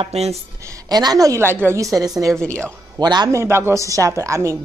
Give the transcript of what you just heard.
And I know you like, girl, you said this in every video. What I mean by grocery shopping, I mean